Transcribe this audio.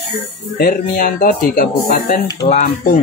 Hermianto di Kabupaten Lampung.